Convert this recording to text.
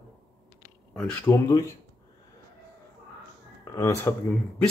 einen Sturm durch. Es hat ein